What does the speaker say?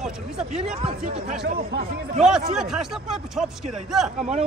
Ochilmaysa beryapman, sekin tashlab. Yo, sen tashlab qo'yib chopish kerak-da. Mana.